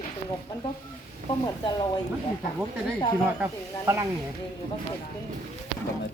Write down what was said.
สงบมันก็เหมือนจะลอยอีก มันสิสงบจะได้คิดว่ากับฝรั่งเนี่ย เองหรือว่าเกิดขึ้น